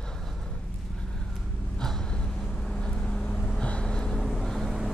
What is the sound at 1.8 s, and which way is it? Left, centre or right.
Vehicle, centre.